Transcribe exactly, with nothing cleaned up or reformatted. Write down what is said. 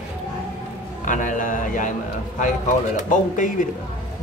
À này là dài mà hai kho lại là bốn ký được.